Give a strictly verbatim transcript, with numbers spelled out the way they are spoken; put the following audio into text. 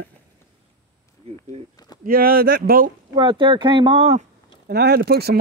You get it fixed? Yeah, that bolt right there came off, and I had to put some